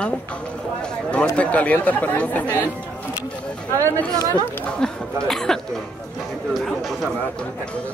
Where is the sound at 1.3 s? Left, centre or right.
Centre.